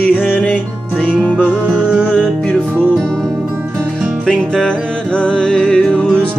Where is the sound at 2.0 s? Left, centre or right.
Centre.